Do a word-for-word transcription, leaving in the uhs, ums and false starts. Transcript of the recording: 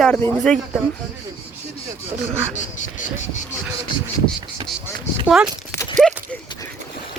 Denize gittim. Lan.